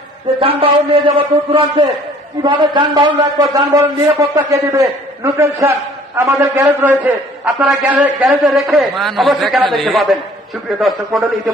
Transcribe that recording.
যে যানবাহন নিয়ে যাবো দূর দূরান্তে, কিভাবে যানবাহন রাখবো, যানবাহন নিরাপত্তা কে দিবে? নো টেনশন, আমাদের গ্যারেজ রয়েছে, আপনারা গ্যারেজে রেখে অবশ্যই খেলা দেখতে পাবেন। সুপ্রিয় দর্শক মন্ডলী।